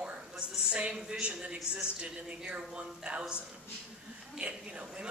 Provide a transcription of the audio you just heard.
Was the same vision that existed in the year 1000. You know, women.